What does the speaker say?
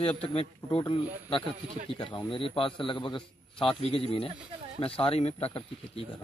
अब तक मैं टोटल प्राकृतिक खेती कर रहा हूँ। मेरे पास लगभग 7 बीघे ज़मीन है, मैं सारी में प्राकृतिक खेती कर रहा हूँ।